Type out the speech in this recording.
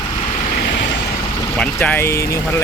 ขวัญใจนิวฮอล